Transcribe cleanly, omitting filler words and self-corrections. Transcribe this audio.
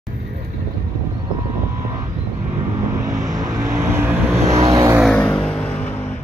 (no speech)